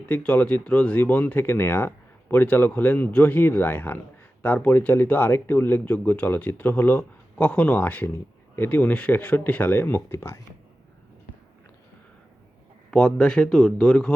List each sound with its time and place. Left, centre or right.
0.1 s speech: centre; by 10.4 s left
12.9 s speech: centre